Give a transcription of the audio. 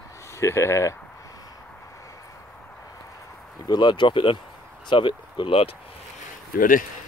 Yeah. Good lad, drop it then. Let's have it. Good lad. You ready?